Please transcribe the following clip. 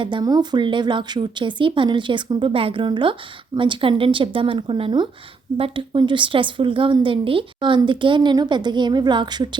చేద్దాము, full day vlog shoot చేసి పనులు చేసుకుంటూ బ్యాక్గ్రౌండ్లో మంచి కంటెంట్ చెప్దాం అనుకున్నాను. బట్ కొంచెం స్ట్రెస్ఫుల్గా ఉందండి. అందుకే నేను పెద్దగా ఏమీ వ్లాగ్ షూట్.